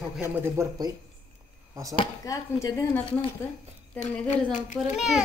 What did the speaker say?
ह्यामध्ये बर्फ आहे असा. काकूंच्या ध्यानात नव्हतं, त्यांनी घरी जाऊन परत.